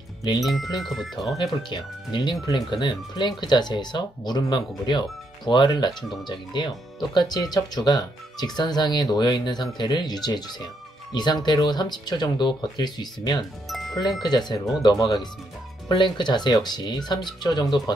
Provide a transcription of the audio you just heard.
Kneeling plank부터 해볼게요. Kneeling plank는 플랭크 자세에서 무릎만 구부려 부하를 낮춘 동작인데요. 똑같이 척추가 직선상에 놓여있는 상태를 유지해주세요. 이 상태로 30초 정도 버틸 수 있으면 플랭크 자세로 넘어가겠습니다. 플랭크 자세 역시 30초 정도.